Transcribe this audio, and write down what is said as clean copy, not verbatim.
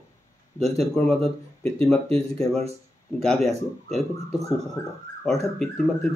যদি তেওঁলোকৰ মাজত পিতৃ মাতৃৰ যদি কাৰোবাৰ গা বেয়া আছে, তেওঁলোকৰ ক্ষেত্ৰত শুভ হ'ব। অৰ্থাৎ পিতৃ মাতৃৰ।